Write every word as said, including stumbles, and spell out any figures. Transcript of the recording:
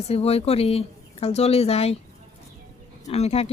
ভয় করি, কাল জলে যায়। আমি থাকলে।